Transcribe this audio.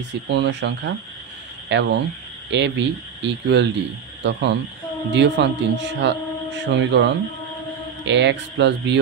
C পূর্ণ সংখ্যা এবং A B equal D, তখন ডিওফান্তিন সমীকরণ a x plus b।